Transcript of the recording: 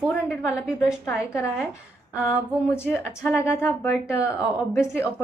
400 वाला भी brush try करा है, वो मुझे अच्छा लगा था, बट ऑब्वियसली।